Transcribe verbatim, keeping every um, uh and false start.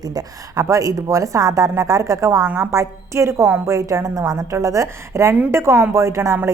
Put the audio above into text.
അപ്പോൾ ഇതുപോലെ സാധാരണക്കാർക്കൊക്കെ വാങ്ങാൻ പറ്റിയൊരു കോംബോ ആയിട്ടാണ് ഇന്ന് വന്നിട്ടുള്ളത്. രണ്ട് കോംബോ ആയിട്ടാണ് നമ്മൾ.